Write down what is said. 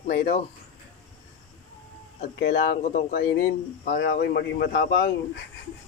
Na ito. At kailangan ko tong kainin para ako'y maging matapang.